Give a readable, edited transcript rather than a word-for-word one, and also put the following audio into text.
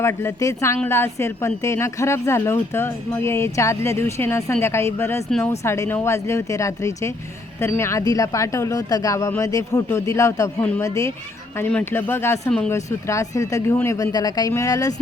वाटलं ते चांगलं असेल, पण ते ना खराब झालं होतं. मग याच्या आदल्या दिवशी ना संध्याकाळी बरंच 9, 9:30 वाजले होते रात्रीचे. तर मी आधीला पाठवलं होतं गावामध्ये, फोटो दिला होता फोनमध्ये आणि म्हटलं बघ असं मंगळसूत्र असेल तर घेऊन ये, पण त्याला काही मिळालंच.